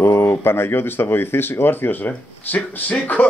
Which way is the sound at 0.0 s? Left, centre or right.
Left.